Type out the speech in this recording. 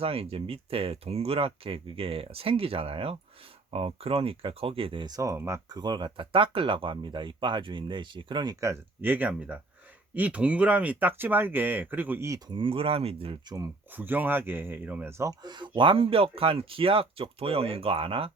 이제 밑에 동그랗게 그게 생기잖아요. 그러니까 거기에 대해서 막 그걸 갖다 닦으려고 합니다. 이 빠주인 넷이. 그러니까 얘기합니다. 이 동그라미 닦지 말게. 그리고 이 동그라미들 좀 구경하게 이러면서 완벽한 기하학적 도형인 거 아나?